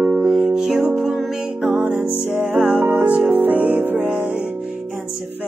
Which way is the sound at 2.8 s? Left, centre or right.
Right.